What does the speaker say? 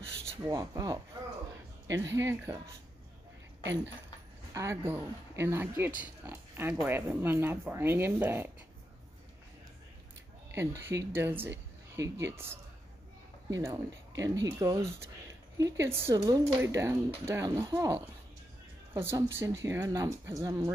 To walk off in handcuffs. And I go and I grab him and I bring him back. And he does it. He gets, you know, and he goes, he gets a little way down the hall. Because I'm sitting here and I'm.